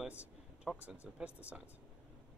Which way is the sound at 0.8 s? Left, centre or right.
Centre.